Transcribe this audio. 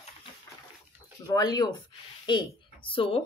Value of A. So